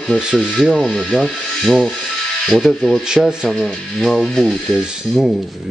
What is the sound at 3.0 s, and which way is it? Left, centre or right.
Speech, centre.